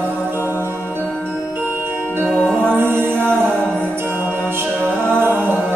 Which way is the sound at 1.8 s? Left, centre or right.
Right.